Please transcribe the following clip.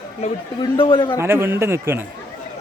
വിണ്ട പോലെ. മല വിണ്ട് നിൽക്കുകയാണ്.